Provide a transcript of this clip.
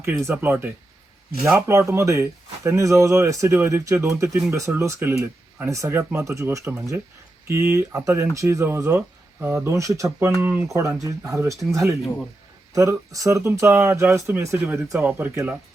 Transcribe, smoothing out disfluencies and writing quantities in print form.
केळीचा प्लॉट आहे. या प्लॉटमध्ये त्यांनी जवळजवळ SCT वैदिकचे 2 ते 3 बेसल डोस केलेले आहेत. आणि सगळ्यात महत्वाची गोष्ट म्हणजे की आता त्यांची जवळजवळ 256 खोडांची हार्वेस्टिंग झालेली आहे. तर सर, तुमचा ज्यावेळेस तुम्ही SCT वैदिकचा वापर केला.